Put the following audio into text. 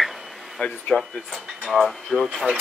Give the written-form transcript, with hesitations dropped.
I just dropped this drill charge.